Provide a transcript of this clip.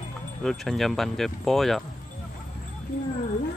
Lub tshav ncaws npas ncaws pob yom.